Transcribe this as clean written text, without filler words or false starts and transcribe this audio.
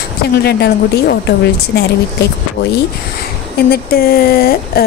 ഞങ്ങൾ രണ്ടാളും കൂടി ഓട്ടോ വിളിച്ച് നേരെ വീട്ടിലേക്ക് പോയി. എന്നിട്ട്.